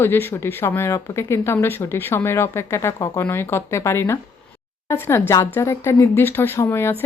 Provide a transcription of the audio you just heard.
ওই যে সঠিক সময়ের অপেক্ষা, কিন্তু আমরা সঠিক সময়ের অপেক্ষাটা কখনোই করতে পারি না। আচ্ছা না, যার যার একটা নির্দিষ্ট সময় আছে।